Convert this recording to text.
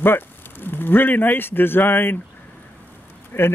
But really nice design, and